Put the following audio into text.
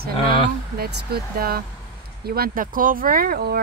So now let's put the, you want the cover or?